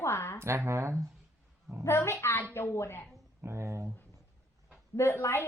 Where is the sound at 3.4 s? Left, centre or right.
Right.